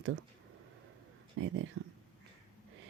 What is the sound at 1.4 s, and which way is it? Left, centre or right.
Speech, right.